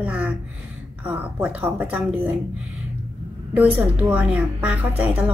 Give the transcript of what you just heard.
ลา ปวดท้องประจำเดือน โดยส่วนตัวเนี่ยป้าเข้าใจตลอด